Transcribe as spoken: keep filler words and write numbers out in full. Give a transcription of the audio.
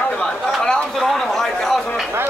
आराम से रहो ना भाई, क्या समझ।